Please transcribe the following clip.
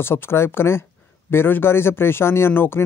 Subscribe करें। बेरोजगारी से परेशान या नौकरी।